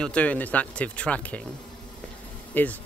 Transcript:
You're doing this active tracking is